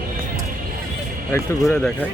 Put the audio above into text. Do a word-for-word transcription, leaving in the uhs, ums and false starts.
আর একটু ঘুরে দেখাই।